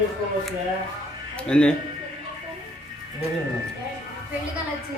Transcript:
ఏంది? పెళ్లి.